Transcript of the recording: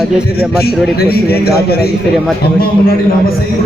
ராஜேஸ்வரி அம்மா திருவடி போற்றி. ஓம் ராஜராஜேஸ்வரி அம்மா திருவடி. அம்மா முன்னாடி நாம.